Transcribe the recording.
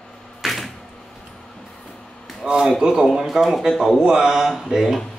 Rồi cuối cùng em có một cái tủ điện.